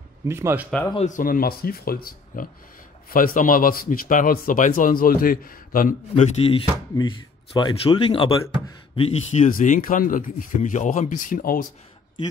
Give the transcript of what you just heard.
Nicht mal Sperrholz, sondern Massivholz. Ja. Falls da mal was mit Sperrholz dabei sein sollte, dann möchte ich mich zwar entschuldigen, aber wie ich hier sehen kann, ich kenne mich ja auch ein bisschen aus,